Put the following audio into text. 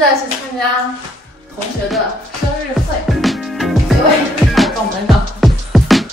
在去参加同学的生日会，哎呦喂，差点撞门上。